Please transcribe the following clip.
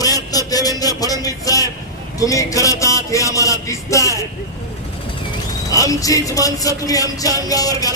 प्रयत्न देवेंद्र फडणवीस साहेब तुम्ही करत आहात हे आम्हाला दिसत आहे. आमचीच माणसं तुम्ही आमच्या अंगावर.